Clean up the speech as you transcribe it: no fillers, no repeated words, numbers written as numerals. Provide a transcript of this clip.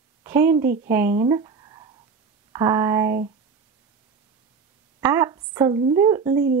Candy cane. I absolutely